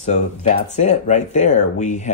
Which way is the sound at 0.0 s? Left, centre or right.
Left.